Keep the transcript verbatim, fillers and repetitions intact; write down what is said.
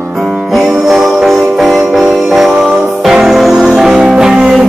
You only give me your funny.